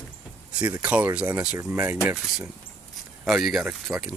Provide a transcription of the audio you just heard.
See, the colors on this are magnificent. Oh, you gotta fucking